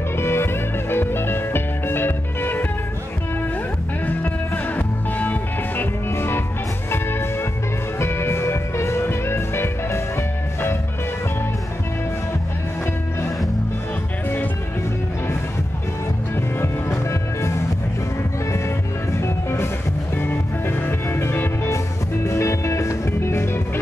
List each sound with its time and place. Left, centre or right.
0.2 s music: left
4.7 s music: left
6.0 s music: left
16.3 s music: left
19.1 s music: left
22.2 s music: left